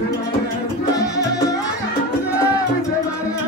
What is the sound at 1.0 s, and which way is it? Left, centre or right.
Music, centre.